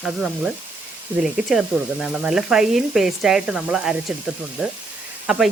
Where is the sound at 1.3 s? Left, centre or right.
Centre.